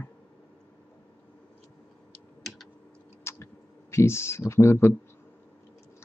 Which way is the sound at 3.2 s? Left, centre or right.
Left.